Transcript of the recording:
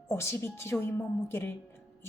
52kg의 몸무게를